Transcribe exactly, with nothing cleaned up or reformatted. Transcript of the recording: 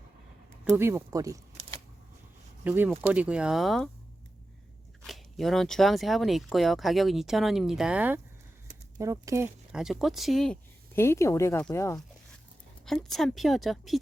루비 목걸이. 루비 목걸이고요. 이렇게 이런 주황색 화분에 있고요. 가격은 이천 원입니다. 이렇게 아주 꽃이 되게 오래 가고요. 한참 피어져. 피.